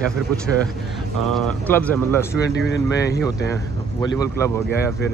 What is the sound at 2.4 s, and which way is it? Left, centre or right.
Speech, left.